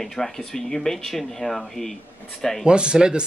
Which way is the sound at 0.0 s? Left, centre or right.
Centre.